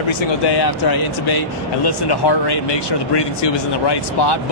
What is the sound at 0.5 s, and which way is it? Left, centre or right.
Speech, left.